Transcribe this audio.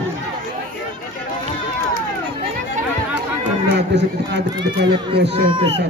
Karena kesempatan kalau 0-1.